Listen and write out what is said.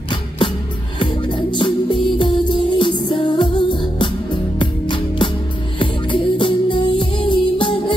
난 준비가 돼 있어. 그댄 나의 이 마음.